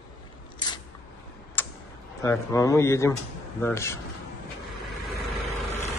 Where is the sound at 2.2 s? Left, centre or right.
Centre.